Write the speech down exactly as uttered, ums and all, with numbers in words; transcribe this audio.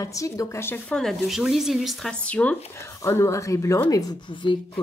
Donc à chaque fois, on a de jolies illustrations en noir et blanc, mais vous pouvez